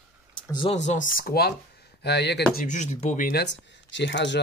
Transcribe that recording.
زون زون سكوال، ها هي كتجيب جوج البوبينات، شي حاجة.